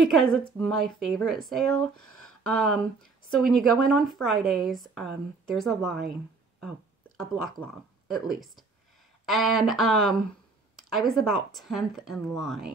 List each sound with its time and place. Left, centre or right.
0.0 s a woman's voice: centre
7.6 s a woman's voice: centre